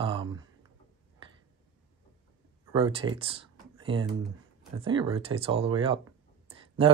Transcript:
Rotates in, I think it rotates all the way up. No,